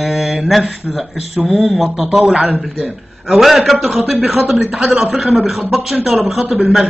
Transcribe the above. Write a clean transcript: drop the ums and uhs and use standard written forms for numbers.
نفث السموم والتطاول على البلدان. اولا الكابتن خطيب بيخاطب الاتحاد الافريقي، ما بيخاطبكش انت ولا بيخاطب المغرب.